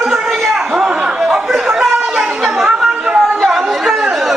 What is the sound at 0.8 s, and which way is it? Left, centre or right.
Chatter, centre.